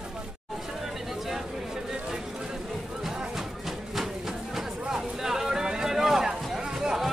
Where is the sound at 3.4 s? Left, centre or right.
Centre.